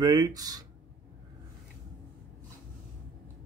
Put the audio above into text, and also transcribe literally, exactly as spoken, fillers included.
Eighths.